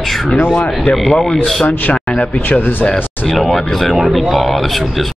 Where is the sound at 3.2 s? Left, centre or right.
Centre.